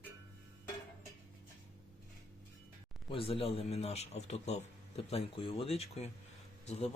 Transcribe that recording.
Ось заляли ми наш автоклав тепленькою водичкою.